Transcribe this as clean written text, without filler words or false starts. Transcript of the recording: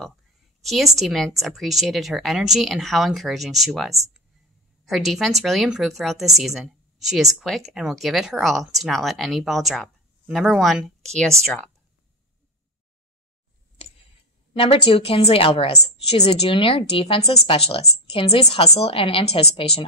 Kia's teammates appreciated her energy and how encouraging she was. Her defense really improved throughout the season. She is quick and will give it her all to not let any ball drop. Number 1, Kia Strop. Number 2, Kinsley Alvarez. She's a junior defensive specialist. Kinsley's hustle and anticipation